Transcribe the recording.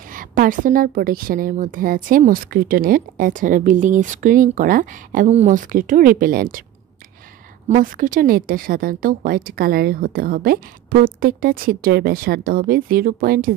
Personal প্রোটেকশনের মধ্যে আছে mosquito net, এছাড়া বিল্ডিং স্ক্রিনিং করা এবং mosquito repellent. Mosquito নেটটা সাধারণত হোয়াইট কালারের হতে হবে। প্রত্যেকটা ছিদ্রের ব্যাসার্ধ হবে 0.